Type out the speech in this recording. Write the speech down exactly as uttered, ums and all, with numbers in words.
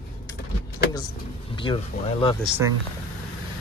This thing is beautiful. I love this thing.